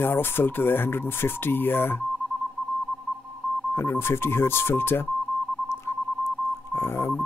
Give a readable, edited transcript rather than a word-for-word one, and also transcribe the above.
Narrow filter there, 150 hertz filter.